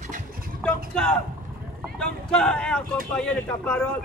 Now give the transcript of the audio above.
Ton cœur est accompagné de ta parole.